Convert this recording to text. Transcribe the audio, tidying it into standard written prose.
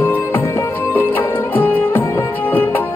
(no speech)